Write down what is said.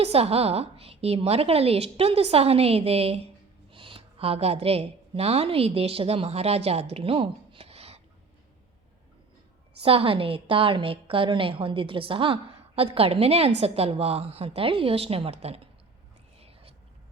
ಸಹ ಈ ಮರಗಳಲ್ಲಿ ಎಷ್ಟೊಂದು ಸಹನೆ ಇದೆ. ಹಾಗಾದರೆ ನಾನು ಈ ದೇಶದ ಮಹಾರಾಜ ಆದ್ರೂ ಸಹನೆ, ತಾಳ್ಮೆ, ಕರುಣೆ ಹೊಂದಿದ್ರೂ ಸಹ ಅದು ಕಡಿಮೆನೇ ಅನ್ಸತ್ತಲ್ವಾ ಅಂತ ಹೇಳಿ ಯೋಚನೆ ಮಾಡ್ತಾನೆ.